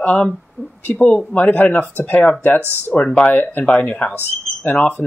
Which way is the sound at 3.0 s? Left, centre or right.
Centre.